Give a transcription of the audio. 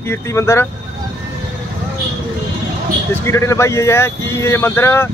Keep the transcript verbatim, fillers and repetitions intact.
कीर्ति मंदिर। इसकी डिटेल भाई ये है कि ये मंदिर।